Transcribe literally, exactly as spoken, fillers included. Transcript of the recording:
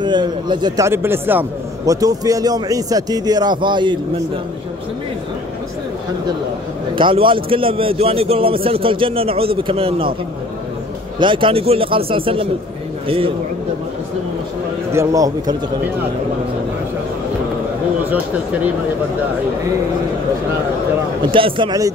لجنة التعريف بالإسلام. وتوفي اليوم عيسى تيدي رافايل من الحمد لله. كان الوالد كله بديوان يقول اللهم أسألك الجنة ونعوذ بك من النار. لا كان يقول قال صلى الله عليه وسلم إيه رضي الله بك رزق. هو زوجته الكريمة أيضا داعيه. انت أسلم على.